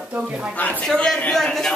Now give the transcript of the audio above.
Don't get my So we're gonna do like this.